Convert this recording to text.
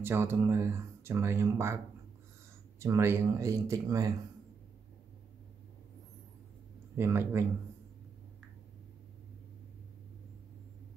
ចូលទៅមើលចាំមើលខ្ញុំបើកចម្រៀងអីបន្តិចមើលវាមិនវិញ។